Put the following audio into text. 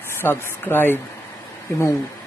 subscribe এবং